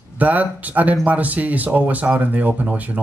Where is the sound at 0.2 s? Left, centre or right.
Right.